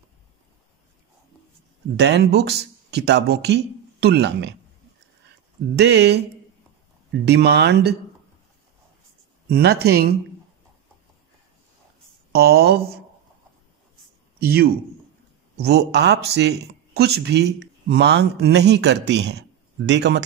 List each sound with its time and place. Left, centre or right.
2.0 s speech: right
5.8 s speech: right
7.2 s speech: right
9.5 s speech: right
12.3 s speech: right
14.4 s a man's voice: right